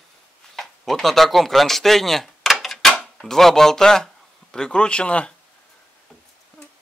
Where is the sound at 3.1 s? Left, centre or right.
Centre.